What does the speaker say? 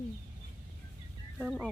เริ่มออก